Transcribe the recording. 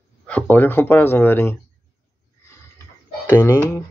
Olha a comparação, galerinha. Tem nem.